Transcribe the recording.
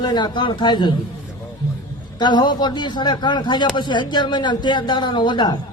લઈને આ કણ ખાઈ જજો. કાલ હવા પર દી સડે કણ ખાઈ ગયા પછી 11 મહિના 13 દાડાનો વદાર.